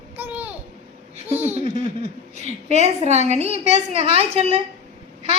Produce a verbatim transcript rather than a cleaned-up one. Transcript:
பேசுகிறாங்க. நீ பேசுங்க. ஹாய் சொல்லு.